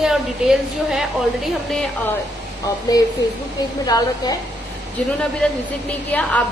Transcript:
और डिटेल्स जो है ऑलरेडी हमने अपने फेसबुक पेज में डाल रखा है। जिन्होंने अभी तक विजिट नहीं किया, आप।